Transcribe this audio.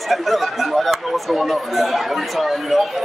Stay relevant. You know, I gotta know what's going on. You know, every time, you know.